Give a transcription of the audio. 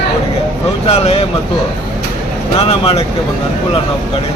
ಅವರಿಗೆ ಶೌಚಾಲಯ ಮತ್ತು ಸ್ನಾನ ಮಾಡೋಕ್ಕೆ ಒಂದು ಅನುಕೂಲ ನಮ್ಮ ಕಡೆ.